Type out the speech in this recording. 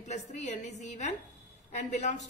Plus 3, n is even and belongs.